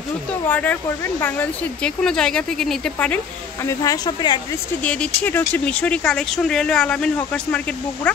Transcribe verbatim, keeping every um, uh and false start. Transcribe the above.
দ্রুত অর্ডার করবেন, বাংলাদেশের যে কোনো জায়গা থেকে নিতে পারেন। আমি ভাইয়ের শপের অ্যাড্রেসটি দিয়ে দিচ্ছি। এটা হচ্ছে মিশরি কালেকশন, রেলওয়ে আলামিন হকার্স মার্কেট, বগুড়া।